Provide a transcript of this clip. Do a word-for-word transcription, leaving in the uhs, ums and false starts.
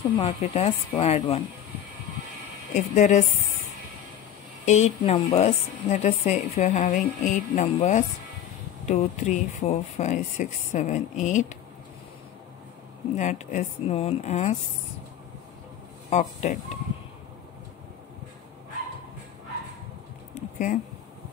So mark it as squared one. If there is eight numbers, let us say if you are having eight numbers, two, three, four, five, six, seven, eight, that is known as octet. Okay.